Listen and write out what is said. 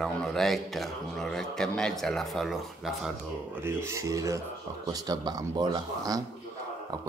Un'oretta, un'oretta e mezza la farò riuscire a questa bambola, eh? A.